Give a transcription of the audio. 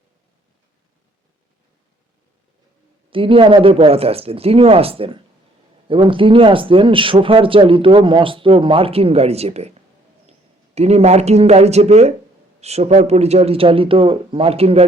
তিনি আমাদের পড়াতে আসতেন, তিনিও আসতেন এবং তিনি আসতেন সোফার চালিত মস্ত মার্কিন গাড়ি চেপে। তিনি মার্কিন গাড়ি চেপে, সোফার চালিত মার্কিন গাড়ি।